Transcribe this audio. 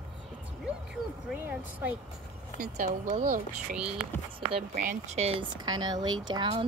It's really cool branch, like it's a willow tree, so the branches kind of lay down.